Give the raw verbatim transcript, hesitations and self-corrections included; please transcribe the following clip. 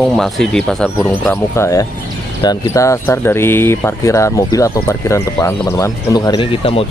Masih di Pasar Burung Pramuka ya. Dan kita start dari parkiran mobil atau parkiran depan, teman-teman. Untuk hari ini kita mau